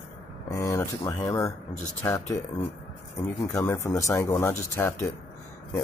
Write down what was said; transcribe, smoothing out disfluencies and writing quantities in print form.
And I took my hammer and just tapped it, and you can come in from this angle, and I just tapped it. And it